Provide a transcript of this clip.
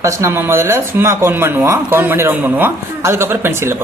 First நம்ம முதல்ல சும்மா கவுண்ட் பண்ணுவோம். கவுண்ட் பண்ணி ரவுண்ட் பண்ணுவோம். அதுக்கப்புறம் பென்சிலில்.